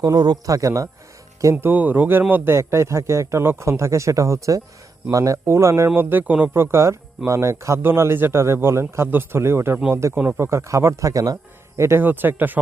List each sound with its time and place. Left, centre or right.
0.0 s a man's voice: right
0.5 s a man's voice: right
1.5 s a man's voice: right
11.8 s speech: right